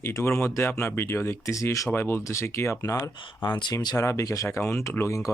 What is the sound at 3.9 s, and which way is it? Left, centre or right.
Speech, left.